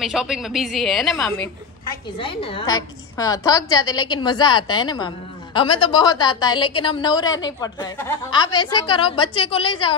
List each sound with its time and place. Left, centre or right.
0.0 s a woman's voice: centre
2.1 s a woman's voice: centre